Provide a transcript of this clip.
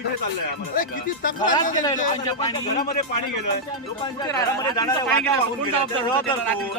चाललंय आम्हाला. अरे किती तक्रार घरात गेलंय लोकांच्या पाणी. घरामध्ये पाणी गेलंय, लोकांच्या घरामध्ये जाणाऱ्या वाटा वाहून गेल्या, त्याला जबाबदार कोण?